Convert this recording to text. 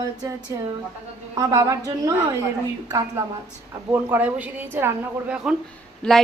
হচ্ছে আমার বাবার জন্য এই যে রুই কাতলা মাছ, আর বোন কড়াই বসিয়ে দিয়েছে, রান্না করবে এখন।